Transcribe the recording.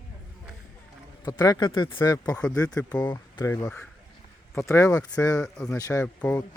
Потрекати — це походити по трейлах. По трейлах — це означає по